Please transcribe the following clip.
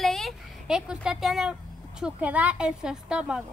Leí es que usted tiene chuquedad en su estómago.